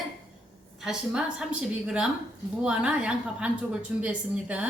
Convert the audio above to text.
다시마 32g, 무 하나, 양파 반쪽을 준비했습니다.